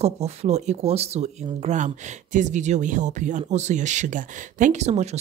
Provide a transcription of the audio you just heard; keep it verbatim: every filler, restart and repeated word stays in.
Cup of flour equals to in gram. This video will help you, and also your sugar. Thank you so much for